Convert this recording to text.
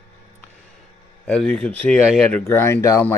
As you can see, I had to grind down my